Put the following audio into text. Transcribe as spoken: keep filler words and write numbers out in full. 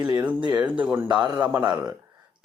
இருந்து எழுந்து கொண்டார் ரமணர்.